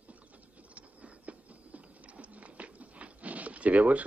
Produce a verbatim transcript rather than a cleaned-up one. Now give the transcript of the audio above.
Тебе больше?